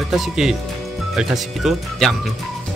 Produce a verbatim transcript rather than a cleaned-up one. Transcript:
알타시기, 알타시기도 냠.